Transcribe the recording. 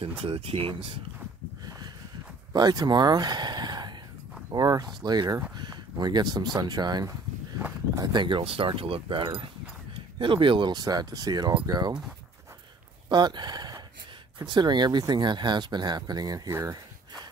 Into the teens. By tomorrow or later, when we get some sunshine, I think it'll start to look better. It'll be a little sad to see it all go, but considering everything that has been happening in here,